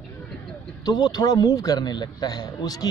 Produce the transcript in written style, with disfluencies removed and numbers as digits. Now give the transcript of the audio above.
तो वो थोड़ा मूव करने लगता है, उसकी।